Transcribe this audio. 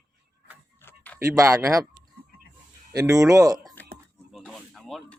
วิบากนะครับ เอนดูโร โน่นโน่นทางโน้น